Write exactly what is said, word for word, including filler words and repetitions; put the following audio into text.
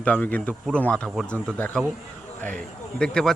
আমি কিন্তু পুরো মাথা পর্যন্ত দেখাবো। এই দেখতে পাচ্ছেন।